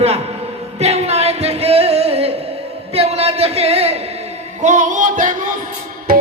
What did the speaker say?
বেউলায় দেখে, বেউলায় দেখে গো।